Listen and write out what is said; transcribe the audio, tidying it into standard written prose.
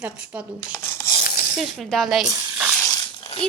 Na przypadłość. Przejdźmy dalej. I